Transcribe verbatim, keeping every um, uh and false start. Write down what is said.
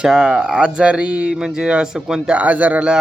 आजारी म्हणजे असं कोणत्या आजाराला.